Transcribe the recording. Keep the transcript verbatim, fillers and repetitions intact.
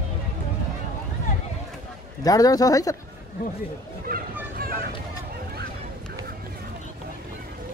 जाडो जाडो छ है सर।